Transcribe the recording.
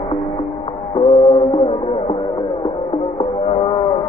(no speech)